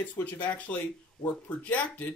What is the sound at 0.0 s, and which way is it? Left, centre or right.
Speech, left.